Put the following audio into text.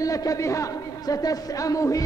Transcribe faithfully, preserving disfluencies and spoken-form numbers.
لك بها، ستسأم.